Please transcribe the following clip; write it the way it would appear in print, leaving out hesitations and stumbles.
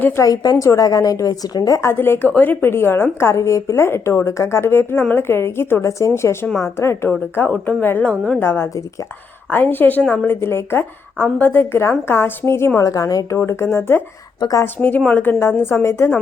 ഒരു fry pan ചൂടാകാനായിട്ട് വെച്ചിട്ടുണ്ട്. അതിലേക്ക് ഒരു പിടിയോളം കറിവേപ്പില ഇട്ട് കൊടുക്കാം. കറിവേപ്പില നമ്മൾ കഴുകി തുടച്ചതിന് ശേഷം മാത്രം ഇട്ട് കൊടുക്കുക, ഒട്ടും വെള്ളമൊന്നും ഉണ്ടാവാതിരിക്കുക. അതിനുശേഷം നമ്മളിതിലേക്ക് 50 ഗ്രാം കാശ്മീരി മുളകാണ് ഇട്ട് കൊടുക്കുന്നത്. അപ്പോൾ കാശ്മീരി മുളക് ഉണ്ടാകുന്ന സമയത്ത്